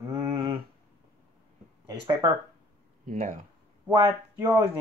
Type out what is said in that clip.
Newspaper? No. What? You always